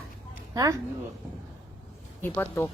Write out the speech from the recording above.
ฮะ นี่บ่ตก